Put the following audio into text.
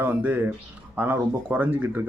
வந்து அதெல்லாம் ரொம்ப குறைஞ்சிக்கிட்டு இருக்கு.